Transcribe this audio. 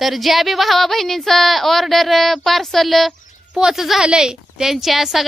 तर ज्या बी भावा बहिणीचं ऑर्डर पार्सल पोच झालंय त्यांच्या सगळ्या.